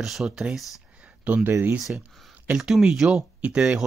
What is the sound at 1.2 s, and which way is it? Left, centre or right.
Speech, right.